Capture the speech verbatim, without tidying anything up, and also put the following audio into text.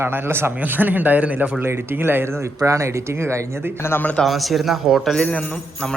കാണാനുള്ള സമയം തന്നെ ഉണ്ടായിരുന്നില്ല, ഫുൾ എഡിറ്റിങ്ങിലായിരുന്നു. ഇപ്പോഴാണ് എഡിറ്റിംഗ് കഴിഞ്ഞത്. അങ്ങനെ നമ്മൾ താമസിച്ചിരുന്ന ഹോട്ടലിൽ നിന്നും നമ്മൾ.